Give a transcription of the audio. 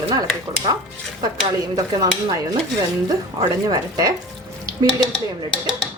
ഒന്ന് ഇളക്കി കൊടുക്കാം. തക്കാളിയും ഇതൊക്കെ നന്നായി ഒന്ന് വെന്ത് ഉടഞ്ഞ് വരട്ടെ. മീഡിയം ഫ്ലെയിമിലിട്ടിട്ട്.